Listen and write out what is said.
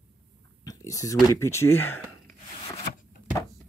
This is really peachy.